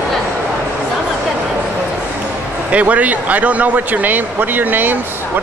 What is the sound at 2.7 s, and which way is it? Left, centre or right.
A man's voice, right.